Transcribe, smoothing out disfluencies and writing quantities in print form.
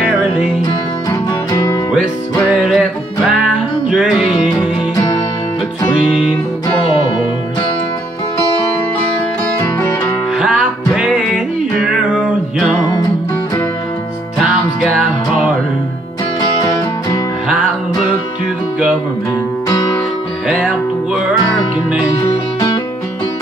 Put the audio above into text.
Charity. We sweat at the foundry between the wars. I paid the union, times got harder. I looked to the government to help the working man.